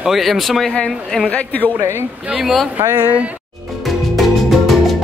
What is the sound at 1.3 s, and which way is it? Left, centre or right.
Speech, left.